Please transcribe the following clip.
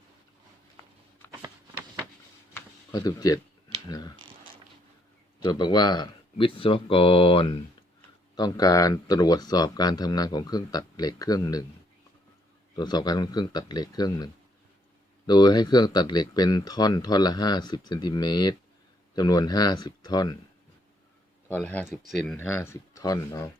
ข้อ 17นะ โจทย์บอกว่าวิศวกร ต้องการตรวจสอบการทำงานของเครื่องตัดเหล็กเครื่องหนึ่ง ตรวจสอบการทำงานเครื่องตัดเหล็กเครื่องหนึ่ง โดยให้เครื่องตัดเหล็กเป็นท่อนท่อนละ50เซนติเมตรจำนวน50ท่อน ท่อนละ50เซน50ท่อนเนาะ